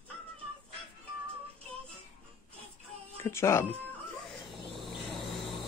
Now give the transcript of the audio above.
Good job.